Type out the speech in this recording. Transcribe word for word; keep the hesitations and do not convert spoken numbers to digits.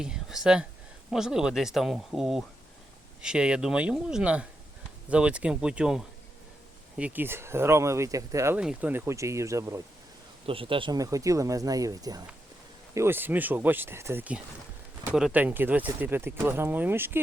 Все. Можливо, десь там у ще, я думаю, можна заводським путем якісь грами витягти, але ніхто не хоче її вже брати. Тому що те, що ми хотіли, ми з неї витягли. І ось мішок, бачите, це такі коротенькі двадцятип'ятикілограмові мішки.